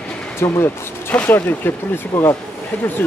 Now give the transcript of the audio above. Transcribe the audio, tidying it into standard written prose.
저 뭐야 철저하게 이렇게 분리수거가 해줄 수.